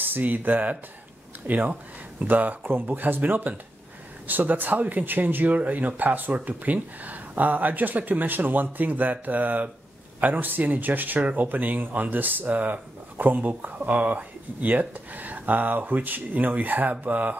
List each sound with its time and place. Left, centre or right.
0.0 s speech: right